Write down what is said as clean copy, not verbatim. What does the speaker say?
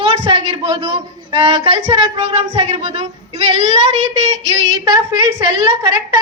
Sports ಆಗಿರ್ಬೋದು, cultural programmes ಆಗಿರ್ಬೋದು, ಇವೆಲ್ಲ ರೀತಿ ಈ ತರ ಫೀಲ್ಡ್ಸ್ ಎಲ್ಲ ಕರೆಕ್ಟ್.